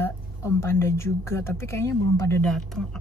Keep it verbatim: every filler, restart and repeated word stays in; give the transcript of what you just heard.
Om Panda juga, tapi kayaknya belum pada datang.